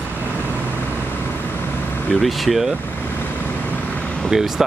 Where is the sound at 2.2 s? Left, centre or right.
Centre.